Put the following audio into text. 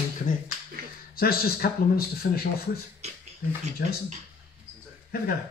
Connect. So that's just a couple of minutes to finish off with. Thank you, Jason. Have a go.